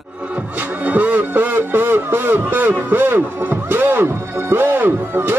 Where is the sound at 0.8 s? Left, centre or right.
Right.